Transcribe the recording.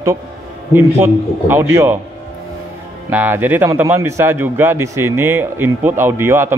Untuk input audio. Nah, jadi teman-teman bisa juga di sini input audio atau